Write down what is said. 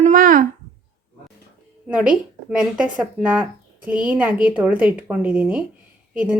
ನೋಡಿ, ಮೆಂತ್ಯ ಸೊಪ್ಪನ್ನ ಕ್ಲೀನಾಗಿ ತೊಳೆದು ಇಟ್ಕೊಂಡಿದ್ದೀನಿ. ಇದನ್ನು.